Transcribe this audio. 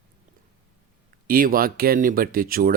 ఈ వాక్యాన్ని బట్టి.